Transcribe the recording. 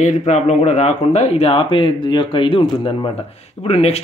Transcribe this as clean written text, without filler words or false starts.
ఏది ప్రాబ్లం కూడా రాకుండా ఇది ఆపే యొక్క ఇది ఉంటుంది అనమాట. ఇప్పుడు నెక్స్ట్.